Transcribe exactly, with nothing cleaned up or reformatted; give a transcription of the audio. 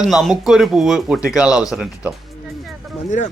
നമുക്കൊരു പൂവ് പൊട്ടിക്കാനുള്ള അവസരം ഉണ്ട് കേട്ടോ. മന്ദിരം.